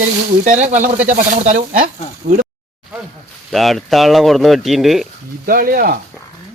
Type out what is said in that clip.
വീട്ടുകാരെ വെള്ളം കൊടുക്കാ, പച്ചവെള്ളം കൊടുത്താലും വീട്. അടുത്ത ആളെ കൊടുന്ന് കെട്ടിയിട്ടുണ്ട്. ഇതാളിയാ.